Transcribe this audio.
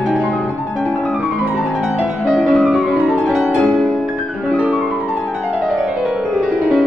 (no speech)